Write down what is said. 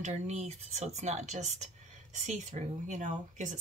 Underneath, so it's not just see-through, you know, gives it